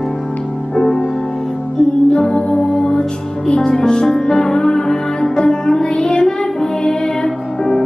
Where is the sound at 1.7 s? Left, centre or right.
Left.